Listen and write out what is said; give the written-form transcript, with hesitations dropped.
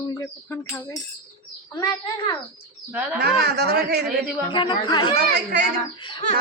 যে কখন খাবে? না না, দাদাভাই খাইয়ে দেবে। কেন খাই? দাদাভাই খাইয়ে দেবে।